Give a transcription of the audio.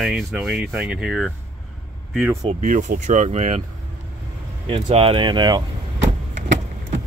No anything in here. Beautiful, beautiful truck, man. Inside and out.